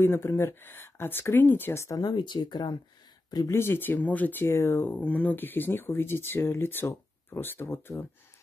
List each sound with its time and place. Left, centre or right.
0.0 s speech: left
1.9 s speech: left
3.5 s speech: left
4.5 s speech: left
4.9 s speech: left